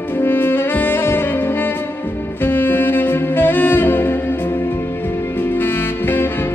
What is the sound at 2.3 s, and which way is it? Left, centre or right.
Saxophone, left.